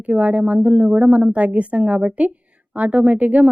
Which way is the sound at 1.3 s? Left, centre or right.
Right.